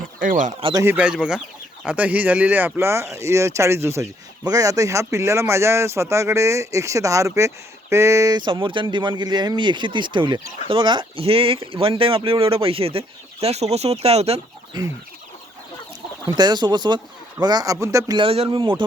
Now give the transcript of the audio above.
एक बघा, आता ही बॅच बघा, आता ही झालेली आहे आपला 40 दिवसाची. बघा, आता ह्या पिल्ल्याला माझ्या स्वतःकडे 110 रुपये पे समोरच्याने डिमांड केली आहे, मी 130 ठेवले. तर बघा, हे एक वन टाईम आपले एवढे एवढे पैसे येते. त्यासोबत सोबत काय होतं, त्याच्यासोबत सोबत बघा, आपण त्या पिल्ल्याला जर मी मोठं.